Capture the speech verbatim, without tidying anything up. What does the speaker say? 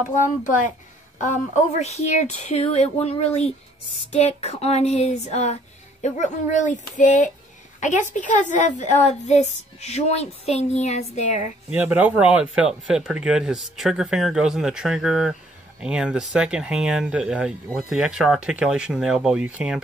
Problem, but um, over here too, it wouldn't really stick on his, uh, it wouldn't really fit. I guess because of uh, this joint thing he has there. Yeah, but overall it felt fit pretty good. His trigger finger goes in the trigger, and the second hand, uh, with the extra articulation in the elbow, you can